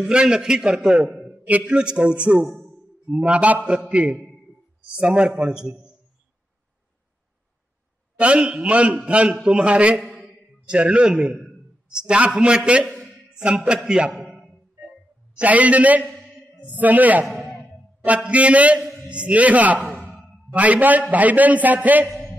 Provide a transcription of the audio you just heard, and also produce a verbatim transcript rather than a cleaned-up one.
વિવરણ નથી કરતો, એટલું જ કહું છું, મા બાપ પ્રત્યે સમર્પણ જોઈએ. તન મન ધન તુમ્હારે ચરણો મેં. સ્ટાફ માટે સંપત્તિ આપો, ચાઇલ્ડને સમય આપો, પત્નીને સ્નેહ આપો, ભાઈ ભાઈ બહેન સાથે.